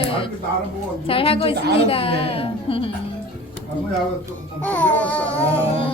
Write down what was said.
잘 하고 있습니다. 할머니하고 조금 배웠어.